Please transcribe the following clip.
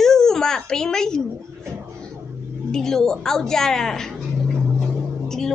မှပေးမယူဒီလိုအောက်ကြတာဒီလို။